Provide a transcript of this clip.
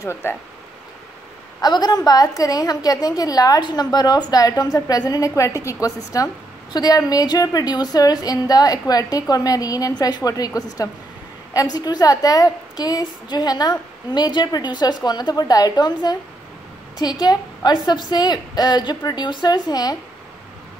होता है। अब अगर हम बात करें, हम कहते हैं कि large number of diatoms are present in aquatic ecosystem, so they are major producers in the aquatic और marine and fresh water ecosystem. MCQ से आता है कि जो है ना मेजर प्रोड्यूसर्स कौन है, तो वो डायटोम्स हैं, ठीक है। और सबसे जो प्रोड्यूसर्स हैं।